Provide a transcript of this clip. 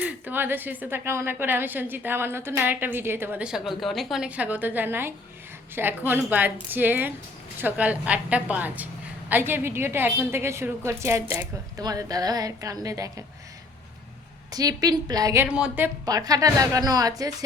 তোমাদের সুস্থতা কামনা করে আমি সঞ্চিতা, আমার নতুন আর একটা ভিডিও তোমাদের সকলকে অনেক অনেক স্বাগত জানাই। এখন বাজছে সকাল 8:05। আজকের ভিডিওটা এখন থেকে শুরু করছি। আর দেখো তোমাদের দাদা ভাইয়ের কাণ্ডে দেখো, 3 পিন প্লাগের মধ্যে পাখাটা লাগানো আছে।